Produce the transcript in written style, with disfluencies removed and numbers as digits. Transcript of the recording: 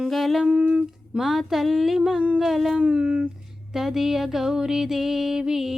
మంగళం మా తల్లి మంగళం, తదియ గౌరీదేవి.